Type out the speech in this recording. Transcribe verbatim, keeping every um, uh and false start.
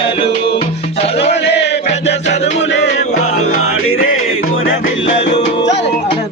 చదువులే పెద్ద చదువులే వాళ్ళు ఆడిరే గుణ పిల్లలు.